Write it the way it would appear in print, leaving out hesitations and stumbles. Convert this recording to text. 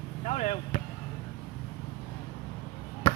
6 đều.